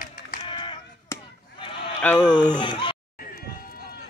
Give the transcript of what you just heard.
Oh.